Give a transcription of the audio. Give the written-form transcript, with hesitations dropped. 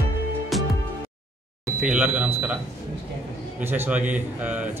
ಎಲ್ಲರಿಗೂ ನಮಸ್ಕಾರ. ವಿಶೇಷವಾಗಿ.